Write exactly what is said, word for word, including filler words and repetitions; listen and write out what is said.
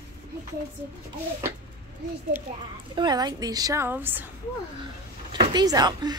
Oh, I like these shelves. Check these out.